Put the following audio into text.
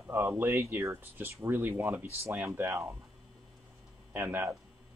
lay gear to just really want to be slammed down, and that.